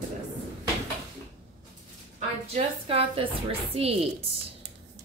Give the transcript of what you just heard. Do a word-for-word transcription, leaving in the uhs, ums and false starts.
This. I just got this receipt.